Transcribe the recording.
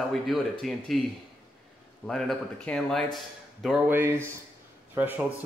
How we do it at TNT. Line it up with the can lights, doorways, thresholds.